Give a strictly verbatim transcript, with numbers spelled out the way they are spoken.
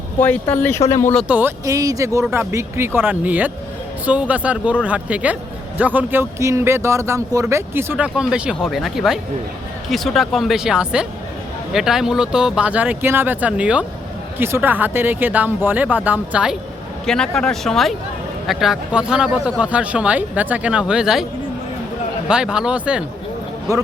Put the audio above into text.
পঁয়তাল্লিশ হলে মূলত এই যে গরুটা বিক্রি করার নিয়ত চৌগাছার গরুর হাট থেকে, যখন কেউ কিনবে দরদাম করবে কিছুটা কম বেশি হবে নাকি ভাই? কিছুটা কম বেশি আছে। এটাই মূলত বাজারে কেনা বেচার নিয়ম, কিছুটা হাতে রেখে দাম বলে বা দাম চাই, কেনাকাটার সময় একটা কথা না বত কথার সময় বেচা কেনা হয়ে যায়। ভাই ভালো আছেন? গরু।